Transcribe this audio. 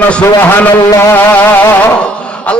সুবহানাল্লাহ।